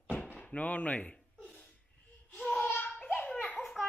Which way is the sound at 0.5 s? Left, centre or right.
Left.